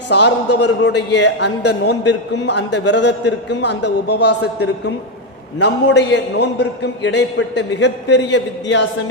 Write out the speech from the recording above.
சார்ந்தவர்களுடைய அந்த நோன்பிற்கும் அந்த விரதத்திற்கும் அந்த உபவாசத்திற்கும் நம்முடைய நோன்பிற்கும் இடைப்பட்ட மிகப்பெரிய வித்தியாசமே.